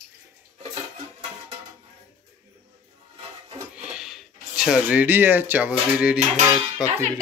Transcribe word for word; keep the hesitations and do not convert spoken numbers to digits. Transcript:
अच्छा रेडी है, चावल भी रेडी है, चपाती भी।